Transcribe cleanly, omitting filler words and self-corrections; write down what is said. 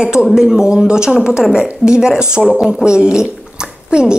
Del mondo, cioè uno potrebbe vivere solo con quelli. Quindi.